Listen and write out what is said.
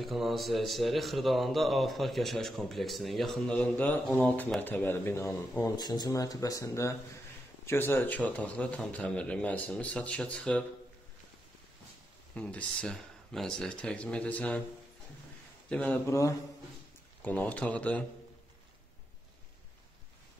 Kanal izləyiciləri, Xırdalanda Avpark yaşayış kompleksinin yaxınlığında 16 mərtəbəli binanın 13-cü mərtəbəsində gözəl iki otaqlı tam təmirli mənzilimiz satışa çıxıb. İndi sizə mənzili təqdim edəcəm. Deməli, bura qonaq otağıdır.